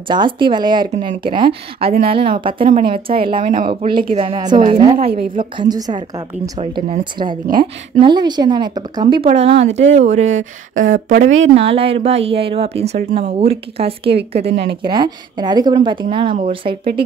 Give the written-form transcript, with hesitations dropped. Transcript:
ஜாஸ்தி விலையாக இருக்குன்னு நினைக்கிறேன். அதனால நம்ம பத்திரம் பண்ணி வச்சா எல்லாமே நம்ம பிள்ளைக்கு தானே. ஸோ என்னடா இவ இவ்வளோ கஞ்சூஸாக இருக்கா அப்படின்னு சொல்லிட்டு நினச்சிடாதீங்க. நல்ல விஷயம் தானே. இப்போ கம்பி புடவைலாம் வந்துட்டு ஒரு புடவே 4000 ரூபாய் 5000 ரூபாய் அப்படின்னு சொல்லிட்டு நம்ம ஊருக்கு காசுக்கே விற்குதுன்னு நினைக்கிறேன். தென் அதுக்கப்புறம் பார்த்திங்கன்னா நம்ம ஒரு சைட் பெட்டி.